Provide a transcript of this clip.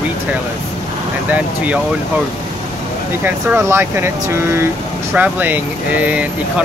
Retailers and then to your own home. You can sort of liken it to traveling in economy.